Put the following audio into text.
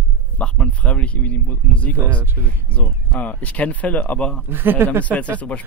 Macht man freiwillig irgendwie die Musik aus? Ja, natürlich. So, ich kenne Fälle, aber da müssen wir jetzt nicht drüber.